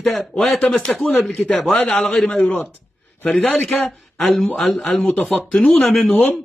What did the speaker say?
ويتمسكون بالكتاب، وهذا على غير ما يراد. فلذلك المتفطنون منهم.